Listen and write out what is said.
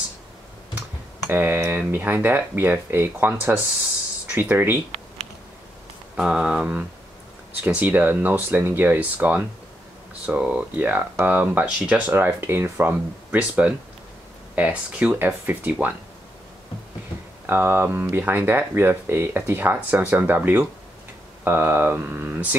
And behind that, we have a Qantas 330. As you can see, the nose landing gear is gone. So yeah, but she just arrived in from Brisbane as QF51. Behind that, we have a Etihad 77W.